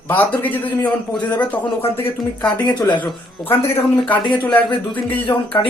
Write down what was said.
72 কেজিতে তুমি যখন পৌঁছে যাবে তখন ওখান থেকে তুমি কাটিং এ চলে আসো। ওখান থেকে যখন তুমি কাটিং এ চলে আসবে, 2-3 কেজি যখন কাটিং।